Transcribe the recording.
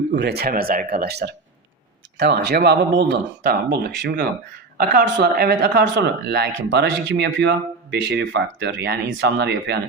Üretemez arkadaşlar. Tamam, cevabı buldum. Tamam, bulduk. Şimdi bakalım. Akarsular, evet akarsular. Lakin barajı kim yapıyor? Beşeri faktör. Yani insanlar yapıyor. Yani.